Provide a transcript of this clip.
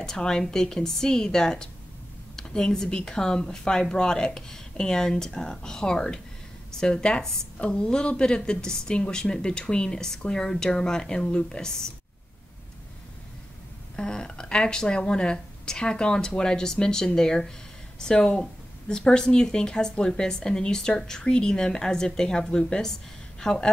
Time, they can see that things become fibrotic and hard. So that's a little bit of the distinguishment between scleroderma and lupus. Actually, I want to tack on to what I just mentioned there. So this person you think has lupus, and then you start treating them as if they have lupus. However,